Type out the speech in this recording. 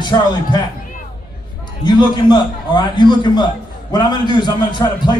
Charlie Patton. You look him up, all right? You look him up. What I'm going to do is I'm going to try to play.